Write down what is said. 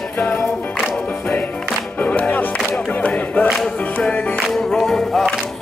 Down called the snake, the rattlesnake. There's a shaggy old roadhouse.